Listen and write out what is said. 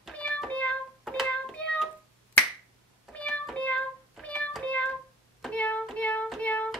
Meow, meow, meow, meow. Meow, meow, meow, meow. Meow, meow, meow.